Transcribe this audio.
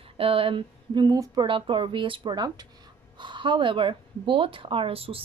removed product or waste product. However, both are associated.